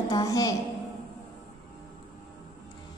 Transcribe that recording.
है।